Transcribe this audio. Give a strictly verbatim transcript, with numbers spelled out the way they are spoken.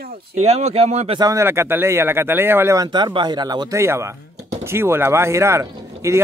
Digamos que vamos a empezar donde la Cataleya. La Cataleya va a levantar, va a girar la botella, va. Chivo, la va a girar. Y digamos